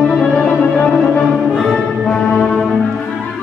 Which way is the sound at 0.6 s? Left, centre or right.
Left.